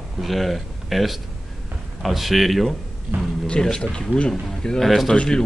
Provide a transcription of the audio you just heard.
cos'è, est, al Serio, sì, resta chiuso, anche resta